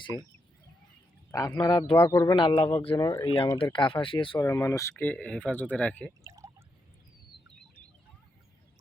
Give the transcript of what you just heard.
আপনারা দোয়া করবেন আল্লাহ পাক যেন এই আমাদের কাপাসিয়া চরের মানুষকে হেফাজতে রাখে।